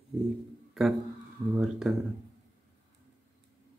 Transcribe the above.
Ikat wortel.